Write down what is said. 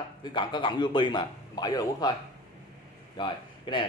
Cái cổng có cổng USB mà bỏ vô là quất thôi. Rồi cái này là.